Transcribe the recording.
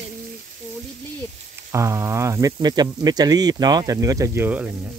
เป็นปูรีบ เม็ดจะรีบเนาะแต่เนื้อจะเยอะอะไรอย่างเงี้ย